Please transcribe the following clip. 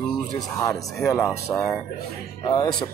It's hot as hell outside. It's a